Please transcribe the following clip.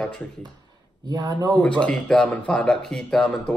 Tricky. Yeah, I know. Which Keith Thurman found out Keith Thurman thought.